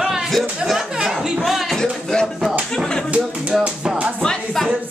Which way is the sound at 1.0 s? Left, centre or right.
Centre.